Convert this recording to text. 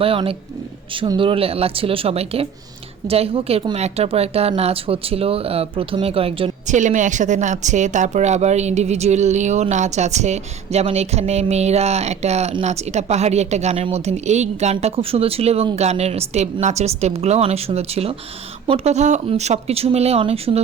অনেক সুন্দরও লাগছিল সবাইকে। যাই হোক, এরকম একটার পর একটা নাচ হচ্ছিল। প্রথমে কয়েকজন ছেলে মেয়ে একসাথে নাচছে, তারপরে আবার ইন্ডিভিজুয়ালিও নাচ আছে। যেমন এখানে মেয়েরা একটা নাচ, এটা পাহাড়ি একটা গানের মধ্যে, এই গানটা খুব সুন্দর ছিল এবং গানের স্টেপ, নাচের স্টেপগুলোও অনেক সুন্দর ছিল। মোট কথা সব কিছু মিলে অনেক সুন্দর।